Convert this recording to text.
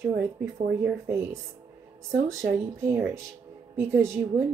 Destroyeth before your face, so shall ye perish, because ye would.